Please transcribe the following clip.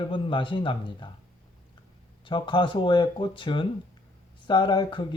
떫은 맛이 납니다. 적하수오의 꽃은 쌀알 크기.